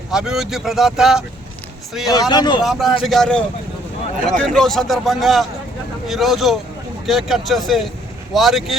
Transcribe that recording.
అభివృద్ధి ప్రదాత శ్రీ ఆనం రామనారాయణ గారు పుట్టినరోజు సందర్భంగా ఈరోజు కేక్ కట్ చేసి వారికి.